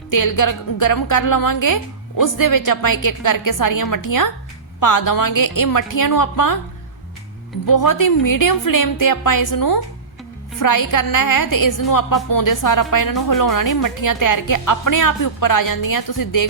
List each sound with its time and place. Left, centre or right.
0.1 s a woman's voice: left
7.7 s a woman's voice: left